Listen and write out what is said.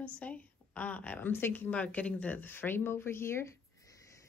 Say, I'm thinking about getting the frame over here.